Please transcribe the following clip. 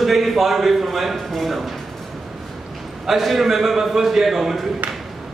Very far away from my hometown. I still remember my first day at dormitory.